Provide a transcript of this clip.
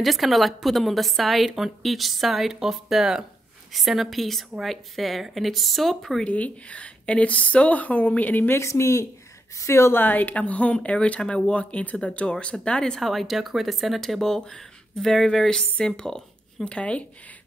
Just kind of like put them on the side, on each side of the centerpiece right there. And it's so pretty and it's so homey, and it makes me feel like I'm home every time I walk into the door. So that is how I decorate the center table. Very, very simple. Okay.